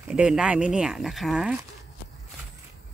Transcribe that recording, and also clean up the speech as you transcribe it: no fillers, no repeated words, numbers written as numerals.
เดินได้ไหมเนี่ยนะคะ